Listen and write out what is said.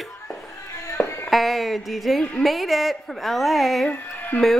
Hey, DJ made it from LA. Moo.